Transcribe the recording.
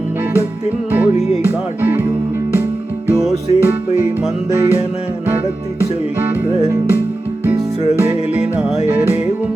முகத்தின் ஒளியை காட்டிடும். யோசேப்பை மந்தையென நடத்தி செல்கின்ற இஸ்ரவேலின் ஆயரேவும்.